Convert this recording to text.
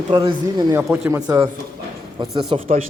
Прорезинений, а потім оце софтач.